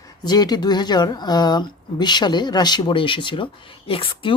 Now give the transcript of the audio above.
যে এটি 2020 সালে রাজশাহী বোর্ডে এসেছিল। X cube.